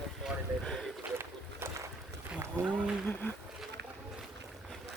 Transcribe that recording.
Oh.